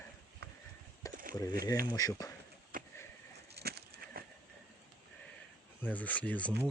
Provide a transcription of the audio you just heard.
Так, перевіряємо, щоб не заслізнути.